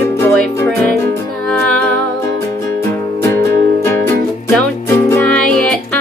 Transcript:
Boyfriend now. Don't deny it.